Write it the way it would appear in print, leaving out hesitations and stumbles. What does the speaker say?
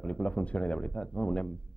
Pel·lícula funcioni de veritat. No? Un hem